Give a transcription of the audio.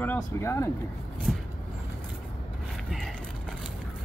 What else we got in here?